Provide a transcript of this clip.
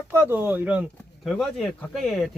학과도 이런 결과지에 가까이에.